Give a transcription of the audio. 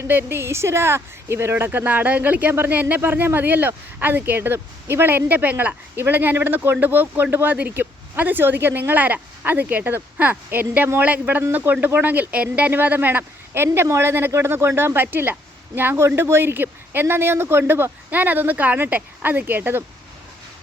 എന്റെ ഈശ്വരാ, ഇവരോടൊക്കെ നാടകം കളിക്കാൻ പറഞ്ഞ എന്നെ പറഞ്ഞാൽ മതിയല്ലോ. അത് കേട്ടതും ഇവളെന്റെ പെങ്ങളാ, ഇവളെ ഞാൻ ഇവിടുന്ന് കൊണ്ടുപോകാതിരിക്കും. അത് ചോദിക്കാൻ നിങ്ങളാരാ? അത് കേട്ടതും എന്റെ മോളെ ഇവിടെ നിന്ന് കൊണ്ടുപോകണമെങ്കിൽ എന്റെ അനുവാദം വേണം. എന്റെ മോളെ നിനക്ക് ഇവിടെ നിന്ന് കൊണ്ടുപോകാൻ പറ്റില്ല, ഞാൻ കൊണ്ടുപോയിരിക്കും. എന്നാൽ നീ ഒന്ന് കൊണ്ടുപോ, ഞാനതൊന്ന് കാണട്ടെ. അത് കേട്ടതും.